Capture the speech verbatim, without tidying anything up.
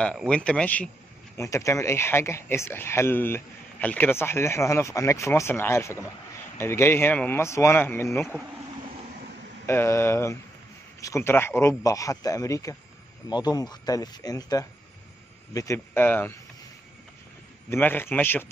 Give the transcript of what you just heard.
وانت ماشي وانت بتعمل اي حاجة اسأل هل هل كده صح؟ لأن إحنا هنا في هناك في مصر، أنا عارف يا جماعة اللي جاي هنا من مصر وأنا منكم، آه بس كنت رايح أوروبا وحتى أمريكا، الموضوع مختلف. انت بتبقى دماغك ماشية.